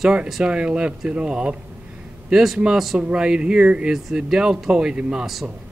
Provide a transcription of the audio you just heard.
Sorry I left it off. This muscle right here is the deltoid muscle.